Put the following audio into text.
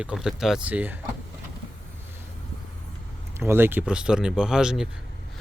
Комплектації. Великий просторний багажник.